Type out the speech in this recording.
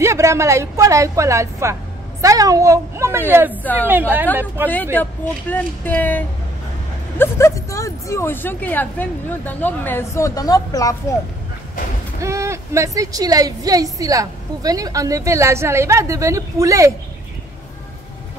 Vieux Brahma là, il quoi là, il quoi l'alpha. Ça y est en haut. Moi, mais il a vu même ça nous crée des problèmes, t'es. Donc, toi, tu t'as dit aux gens qu'il y a 20 millions dans nos maisons, dans nos plafonds. Mais si tu là, il vient ici là, pour venir enlever l'argent là, il va devenir poulet.